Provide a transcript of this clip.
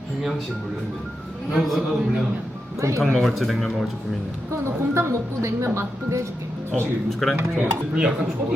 평양식 물냉면. 나도 물냉면. 곰탕 먹을지 냉면 먹을지 고민이야. 그럼 너 곰탕 먹고 냉면 맛보게 해줄게. 어, 그래? 좋아. 이 약간 좋아.